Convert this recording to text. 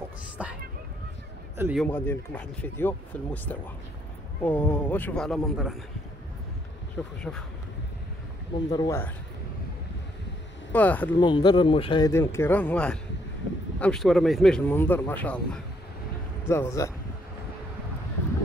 فوق السطح. اليوم غندير لكم واحد الفيديو في المستوى. وشوفوا على منظر هنا، شوفوا شوفوا منظر واعر، واحد المنظر المشاهدين الكرام واعر. امشي ورا ما يتميش المنظر ما شاء الله. زاد زاد.